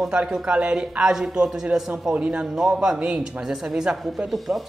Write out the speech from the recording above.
Contar que o Calleri agitou a torcida São Paulina novamente, mas dessa vez a culpa é do próprio